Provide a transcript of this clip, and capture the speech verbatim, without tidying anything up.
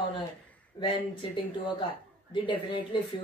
When sitting to a car. The definitely fuel.